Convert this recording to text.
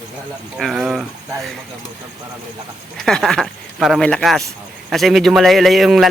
Gala po. Oo. Tayo mag-almusal para may lakas po. Para may lakas. Kasi medyo malayo-layo yung